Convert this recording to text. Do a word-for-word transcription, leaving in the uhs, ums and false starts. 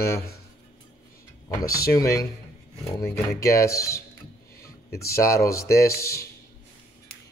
Uh, I'm assuming, I'm only gonna guess, it saddles this.